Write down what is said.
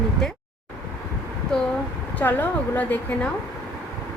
নিতে। তো চলো ওগুলো দেখে নাও।